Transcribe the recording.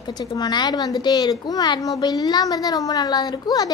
எக்கச்சக்கமான ஆட் வந்துகிட்டே இருக்கும். ஆட் மொபைல் இல்லாமல் இருந்தால் ரொம்ப நல்லா இருக்கும். அது.